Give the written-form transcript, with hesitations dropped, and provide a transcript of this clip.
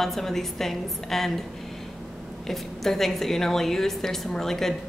On some of these things, and if they're things that you normally use, there's some really good